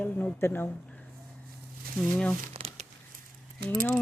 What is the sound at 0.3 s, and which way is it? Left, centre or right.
Speech, left.